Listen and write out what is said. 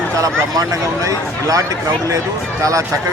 చాలా బ్రహ్మాండంగా ఉన్నాయి. ఎలాంటి క్రౌడ్ లేదు, చాలా చక్కగా.